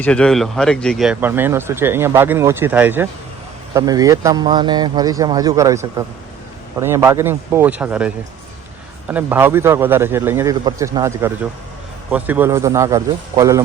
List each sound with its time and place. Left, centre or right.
0.0 s speech: centre